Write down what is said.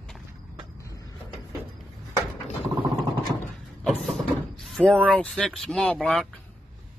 A 406 small block.